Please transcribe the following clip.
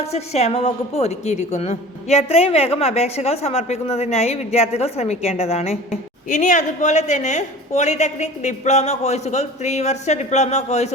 ക്ഷേമ വകുപ്പ് ഒരുക്കിയിരിക്കുന്നു. എത്രയും വേഗം അപേക്ഷകൾ സമർപ്പിക്കുന്നതിനായി വിദ്യാർത്ഥികൾ ശ്രമിക്കേണ്ടതാണ്. ഇനി അതുപോലെ തന്നെ പോളിടെക്നിക് ഡിപ്ലോമ കോഴ്സുകൾ, ത്രിവർഷ ഡിപ്ലോമ കോഴ്സുകൾ.